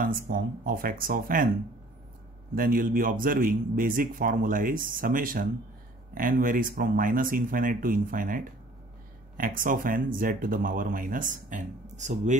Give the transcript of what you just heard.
Transform of x of n, then you will be observing basic formula is summation n varies from minus infinite to infinite x of n z to the power minus n. So